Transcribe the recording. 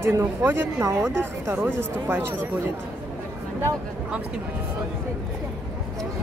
Один уходит на отдых, второй заступать сейчас будет.